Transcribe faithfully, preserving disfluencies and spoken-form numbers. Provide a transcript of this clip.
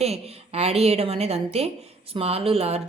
Add చేయడం అనేది అంతే, స్మాల్ లార్జ్.